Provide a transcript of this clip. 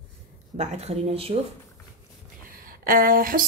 بعد خلينا نشوف.